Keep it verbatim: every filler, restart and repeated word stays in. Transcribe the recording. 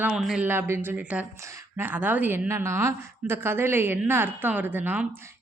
ஒன்றும் இல்லை அப்படின்னு சொல்லிட்டார். அதாவது என்னென்னா, இந்த கதையில் என்ன அர்த்தம் வருதுன்னா.